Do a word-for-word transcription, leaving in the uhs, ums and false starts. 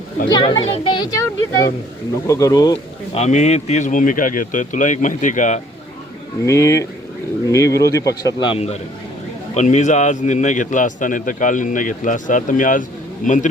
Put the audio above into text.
आम्हाला एकदा याच्यावर डिसाईड नको करू, आम्ही तीच भूमिका घेतोय. तुला एक माहिती का, मी मी विरोधी पक्षातला आमदार आहे, पण मी जर आज निर्णय घेतला असता, नाही तर काल निर्णय घेतला असता, तर मी आज मंत्री.